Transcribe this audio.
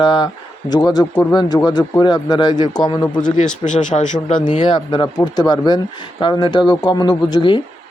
যোগাযোগ করবেন। যোগাযোগ করে আপনারা এই যে কমন উপযোগী স্পেশাল সাজেশনটা নিয়ে আপনারা পড়তে পারবেন, কারণ এটা হলো কমন উপযোগী।